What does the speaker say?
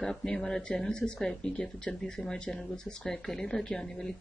आपने हमारा channel subscribe नहीं किया तो जल्दी से हमारे चैनल को सब्सक्राइब कर लें ताकि आने वाली।